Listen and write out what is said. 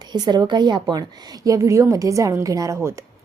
हे सर्व काही आपण या व्हिडिओमध्ये जाणून घेणार आहोत.